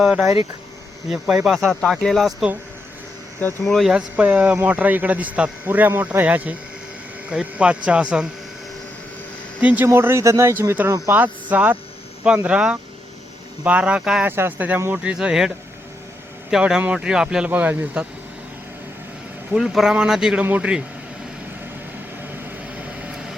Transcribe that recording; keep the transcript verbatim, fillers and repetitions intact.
Direct हे pipe असा टाकलेला असतो, त्याच्यामुळं ह्याच प मोटरा इकडं दिसतात. पुऱ्या मोटरा ह्याचे काही पाचच्या असन, तीनची मोटर इथं नाहीच मित्रांनो. पाच, सात, पंधरा, बारा काय असं असतं त्या मोटरीचं हेड, तेवढ्या मोटरी आपल्याला बघायला मिळतात. फुल प्रमाणात इकडं मोटरी.